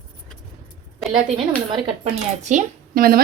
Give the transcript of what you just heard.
எல்லாத்தையுமே நம்ம இந்த மாதிரி கட் பண்ணியாச்சு. நம்ம இந்த மாதிரி.